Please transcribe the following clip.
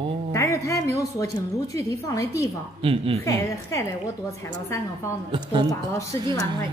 但是他也没有说清楚具体放的地方。害得我多拆了3个房子，多花了十几万块。